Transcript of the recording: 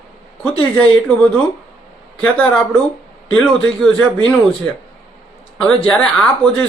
ખૂતી જાય એટલું બધું ખેતર આપણું ઢીલું થઈ ગયું છે, ભીનું છે. હવે જ્યારે આ પોઝિશન